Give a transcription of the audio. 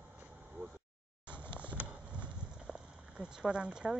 That's what I'm telling.